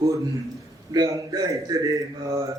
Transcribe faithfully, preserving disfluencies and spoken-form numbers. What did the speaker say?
คุณดังได้แสดงมา